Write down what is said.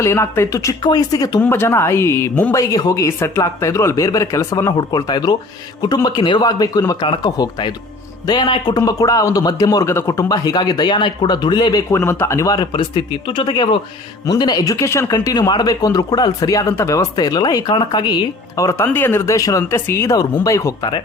ಏನಾಗ್ತಾ ಇತ್ತು, ಚಿಕ್ಕ ವಯಸ್ಸಿಗೆ ತುಂಬಾ ಜನ ಈ ಮುಂಬೈಗೆ ಹೋಗಿ ಸೆಟ್ಲ್ ಆಗ್ತಾ ಇದ್ರು. ಅಲ್ಲಿ ಬೇರೆ ಬೇರೆ ಕೆಲಸವನ್ನ ಹುಡ್ಕೊಳ್ತಾ ಇದ್ರು. ಕುಟುಂಬಕ್ಕೆ ನೆರವಾಗಬೇಕು ಎನ್ನುವ ಕಾರಣಕ್ಕೆ ಹೋಗ್ತಾ ಇದ್ರು. ದಯಾನಾಯಕ್ ಕುಟುಂಬ ಕೂಡ ಒಂದು ಮಧ್ಯಮ ವರ್ಗದ ಕುಟುಂಬ. ಹೀಗಾಗಿ ದಯಾನಾಯಕ್ ಕೂಡ ದುಡಿಲೇಬೇಕು ಎನ್ನುವಂತ ಅನಿವಾರ್ಯ ಪರಿಸ್ಥಿತಿ ಇತ್ತು. ಜೊತೆಗೆ ಅವರು ಮುಂದಿನ ಎಜುಕೇಶನ್ ಕಂಟಿನ್ಯೂ ಮಾಡಬೇಕು ಅಂದ್ರೂ ಕೂಡ ಅಲ್ಲಿ ಸರಿಯಾದಂಥ ವ್ಯವಸ್ಥೆ ಇರಲಿಲ್ಲ. ಈ ಕಾರಣಕ್ಕಾಗಿ ಅವರ ತಂದೆಯ ನಿರ್ದೇಶನದಂತೆ ಸೀದಾ ಅವರು ಮುಂಬೈಗೆ ಹೋಗ್ತಾರೆ.